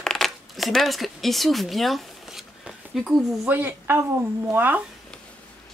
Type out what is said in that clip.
C'est bien parce qu'il s'ouvre bien. Du coup, vous voyez avant moi.